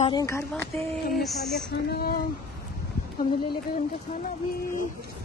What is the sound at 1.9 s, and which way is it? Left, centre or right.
Speech, left.